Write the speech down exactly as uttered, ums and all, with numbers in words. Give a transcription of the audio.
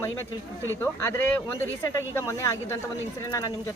ಮಹಿಮೆ ತಿಳ್- ತಿಳಿತು. ಆದರೆ ಒಂದು ರೀಸೆಂಟಾಗಿ ಈಗ ಮೊನ್ನೆ ಆಗಿದ್ದಂಥ ಒಂದು ಇನ್ಸಿಡೆಂಟ್ ನಾನು ನಿಮ್ಮ ಜೊತೆ.